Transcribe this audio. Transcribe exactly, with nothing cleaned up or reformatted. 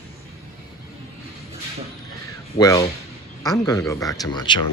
Well, I'm gonna go back to my channel.